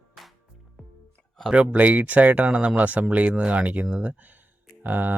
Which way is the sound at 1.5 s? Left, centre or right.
Right.